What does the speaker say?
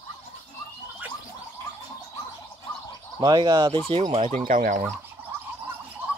Mới có tí xíu mà chân cao ngồng.